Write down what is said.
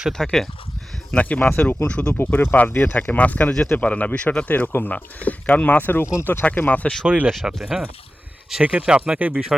থাকে, নাকি মাছের উকুন শুধু পুকুরে পাড় দিয়ে থাকে, মাঝখানে যেতে পারে না? বিষয়টা তো এরকম না, কারণ মাছের উকুন তো থাকে মাছের শরীরের সাথে। হ্যাঁ, সেক্ষেত্রে আপনাকে এই বিষয়টা।